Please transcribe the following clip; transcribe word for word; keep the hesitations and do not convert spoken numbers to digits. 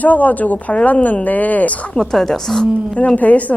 주셔가지고 발랐는데 싹 맡아야 돼요. 싹. 왜냐면 베이스.